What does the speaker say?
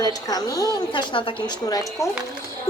Laleczkami, też na takim sznureczku.